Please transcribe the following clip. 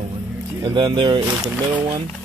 And then there is the middle one.